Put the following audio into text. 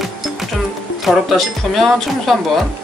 좀 더럽다 싶으면 청소 한번.